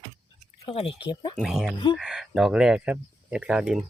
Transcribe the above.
เขาก็ได้เก็บเนาะ แม่น ดอกแรกครับ เห็ดขาวดิน